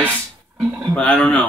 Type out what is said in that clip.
But I don't know.